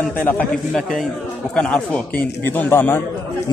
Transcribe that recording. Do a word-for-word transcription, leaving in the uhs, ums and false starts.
الانطلاقة كيف ما كاين وكنعرفوه كاين بدون ضمان.